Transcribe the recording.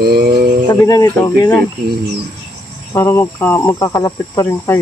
Tabi na nito, Tabi na. Para magkakalapit pa rin kayo.